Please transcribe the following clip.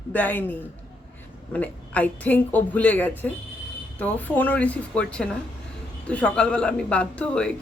দেয়নি, মানে I think ও ভুলে গেছে, তো ফোনও রিসিভ করছে না। তো সকালবেলা আমি বাধ্য হয়ে